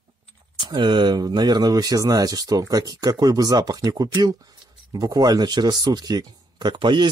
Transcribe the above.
Наверное, вы все знаете, что какой бы запах ни купил, буквально через сутки, как поездил,